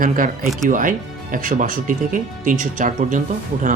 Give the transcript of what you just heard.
এখানকার AQI 162 থেকে 304 পর্যন্ত ওঠানামা।